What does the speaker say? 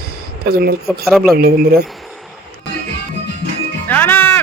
তার জন্য অল্প খারাপ লাগলো বন্ধুরা। না।